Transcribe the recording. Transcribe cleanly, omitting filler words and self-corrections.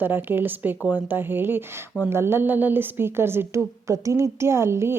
ಥರ ಕೇಳಿಸ್ಬೇಕು ಅಂತ ಹೇಳಿ ಒಂದು ಅಲ್ಲಲ್ಲಲ್ಲಿ ಸ್ಪೀಕರ್ಸ್ ಇಟ್ಟು ಪ್ರತಿನಿತ್ಯ ಅಲ್ಲಿ.